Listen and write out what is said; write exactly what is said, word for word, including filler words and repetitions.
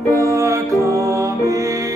The coming.